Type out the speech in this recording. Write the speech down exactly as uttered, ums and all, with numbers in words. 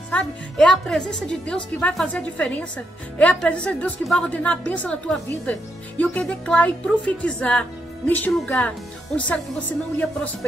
Sabe? É a presença de Deus que vai fazer a diferença. É a presença de Deus que vai ordenar a bênção na tua vida. E eu quero declarar e profetizar neste lugar, onde sabe que você não ia prosperar.